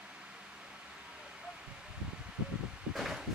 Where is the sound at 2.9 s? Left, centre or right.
Centre.